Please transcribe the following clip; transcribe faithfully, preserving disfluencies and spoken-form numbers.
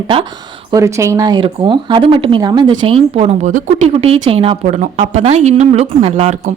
ஒரு செயினாக இருக்கும். அது மட்டும் இல்லாமல் இந்த செயின் போடும்போது குட்டி குட்டி செயினாக போடணும். அப்போ தான் இன்னும் லுக் நல்லாயிருக்கும்.